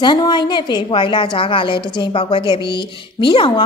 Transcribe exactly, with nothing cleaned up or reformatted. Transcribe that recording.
ဇန်နဝါရီနဲ့ဖေဖော်ဝါရီလကြားကလည်းတစ်ကြိမ်ပေါက်ကွဲခဲ့ပြီး မီးတောင်ဝါ